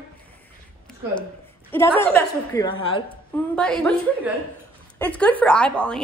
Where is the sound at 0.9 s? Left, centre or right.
Centre.